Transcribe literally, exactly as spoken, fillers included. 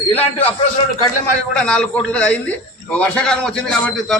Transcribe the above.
ఇలాంటి approach road కడ్లమాగి కూడా నాలుగు కోట్లు అయింది. వర్షాకాలం వచ్చింది కాబట్టి.